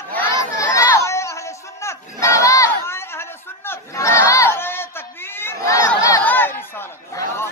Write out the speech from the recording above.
अहले सुन्नत, अहले सुन्नत, नारे तकबीर, नारे रिसालत।